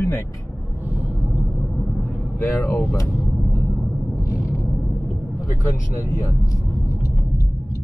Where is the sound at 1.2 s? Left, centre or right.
Centre.